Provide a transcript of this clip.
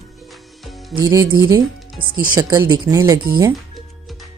धीरे धीरे इसकी शक्ल दिखने लगी है।